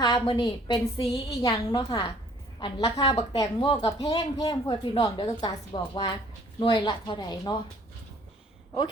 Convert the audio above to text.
ค่ะมื้อนี้เป็นสีอีหยังเนาะค่ะ อันราคาบักแตงโมกับแพงแพงพ่อพี่น้องเดี๋ยวตุ๊กตาสิบอกว่าหน่วยละเท่าใดเนาะ โอ